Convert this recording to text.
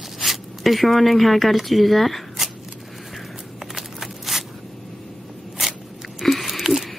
If you're wondering how I got it to do that.